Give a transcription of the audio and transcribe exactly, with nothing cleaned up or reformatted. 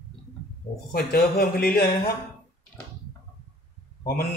โอ้ค่อยๆเจอเพิ่มขึ้นเรื่อยๆนะครับ พอมัน